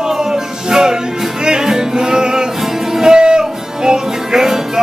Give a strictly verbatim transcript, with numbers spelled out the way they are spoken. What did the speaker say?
Cheio de pena, não pôde cantar.